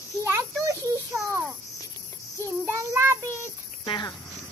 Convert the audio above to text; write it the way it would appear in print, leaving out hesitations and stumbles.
Hiya tu shisho. Jindan labit. Nai ha.